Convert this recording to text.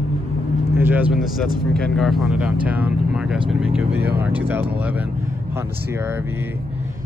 Hey Jasmine, this is Etzel from Ken Garff Honda Downtown. Mark asked me to make you a video on our 2011 Honda CR-V.